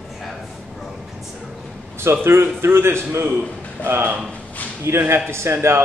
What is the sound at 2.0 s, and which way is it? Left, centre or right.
A man's voice, right.